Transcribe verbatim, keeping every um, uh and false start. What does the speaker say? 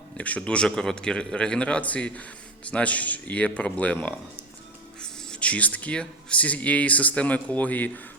Якщо дуже короткі регенерації, значить, є проблема в чистці всієї системи екології.